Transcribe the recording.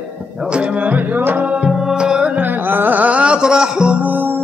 نوم عيونك. أطرح.